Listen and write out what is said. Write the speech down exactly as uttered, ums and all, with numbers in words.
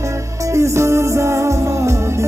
Izunza.